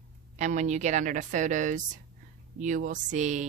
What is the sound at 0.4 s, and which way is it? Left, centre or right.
A woman's voice, right.